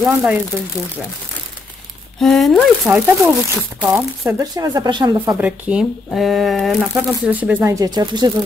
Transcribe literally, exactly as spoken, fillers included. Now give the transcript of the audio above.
Wygląda, jest dość duży. No i co? I to byłoby wszystko. Serdecznie Was zapraszam do fabryki. Na pewno coś dla siebie znajdziecie. Oczywiście to